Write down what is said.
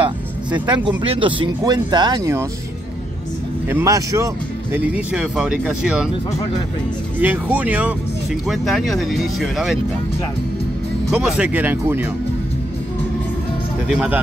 Se están cumpliendo 50 años en mayo del inicio de fabricación y en junio 50 años del inicio de la venta. Claro. ¿Cómo sé que era en junio? Te estoy matando.